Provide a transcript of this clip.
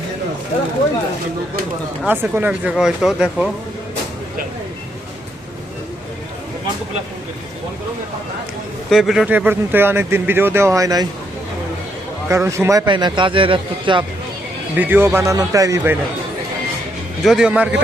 আছে কোন এক জায়গায় হয়তো, দেখো। তো এই ভিডিওটি এ পর্যন্ত। অনেকদিন ভিডিও দেওয়া হয় নাই, কারণ সময় পাই না, কাজের এত চাপ, ভিডিও বানানোর টাইমই পাই না। যদিও মার্কেটে।